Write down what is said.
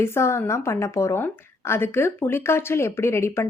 புளிசாதம் தான் பண்ண போகிறோம். அதுக்கு புளிக்காய்ச்சல் எப்படி ரெடி.